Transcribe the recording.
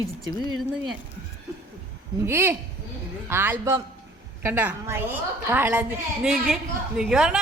ചിരിച്ചു വീഴുന്നു ഞാൻ. എനിക്ക് ആൽബം കണ്ട കളഞ്ഞ് നിക്ക് നിക്ക് പറഞ്ഞ.